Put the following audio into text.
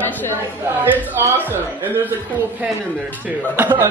It's awesome, and there's a cool pen in there too.